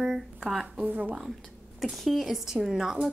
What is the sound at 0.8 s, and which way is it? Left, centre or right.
Speech, right.